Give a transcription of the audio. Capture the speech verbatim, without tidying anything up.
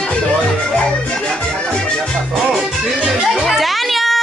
Daniel!